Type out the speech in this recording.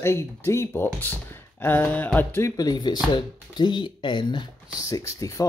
A Deebot. I do believe it's a DN65.